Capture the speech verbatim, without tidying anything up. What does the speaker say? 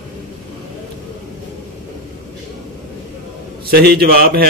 सही जवाब है।